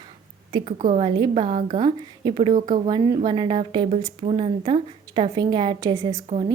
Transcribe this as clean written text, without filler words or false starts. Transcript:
తిక్కుకోవాలి బాగా. ఇప్పుడు ఒక 1-1.5 టేబుల్ స్పూన్ అంతా స్టఫింగ్ యాడ్ చేసేసుకొని.